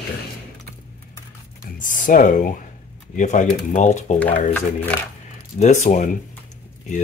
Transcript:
And so, if I get multiple wires in here, this one